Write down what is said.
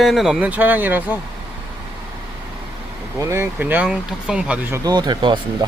없는 차량이라서 이거는 그냥 탁송 받으셔도 될 것 같습니다.